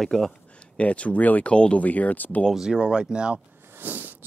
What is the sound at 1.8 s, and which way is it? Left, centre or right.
Speech, left.